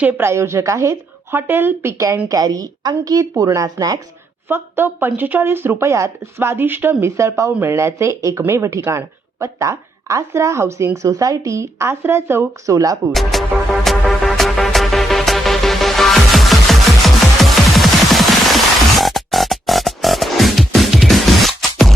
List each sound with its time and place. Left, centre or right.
0.2 s speech: right
1.3 s speech: right
2.3 s a woman's voice: right
4.4 s speech: right
5.8 s speech: right
7.2 s a woman's voice: right
12.7 s a woman's voice: right
13.1 s music: centre